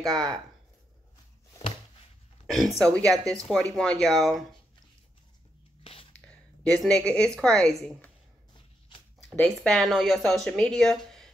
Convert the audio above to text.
God. So we got this 41, y'all. This nigga is crazy. They spying on your social media.